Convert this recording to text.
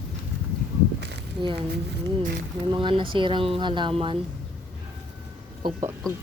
Yan, may mga nasirang halaman. Pag